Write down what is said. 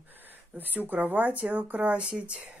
Всю кровать красить.